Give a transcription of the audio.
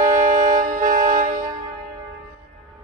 (no speech)